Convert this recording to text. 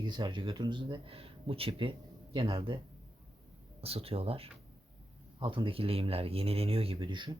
Bilgisayarcı götürdüğünüzde bu çipi genelde ısıtıyorlar. Altındaki lehimler yenileniyor gibi düşün.